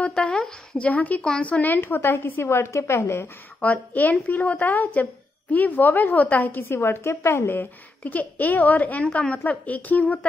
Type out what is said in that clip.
होता है जहाँ की कॉन्सोनेंट होता है किसी वर्ड के पहले, और एन फील होता है जब भी वॉवेल होता है किसी वर्ड के पहले। ठीक है, ए और एन का मतलब एक ही होता।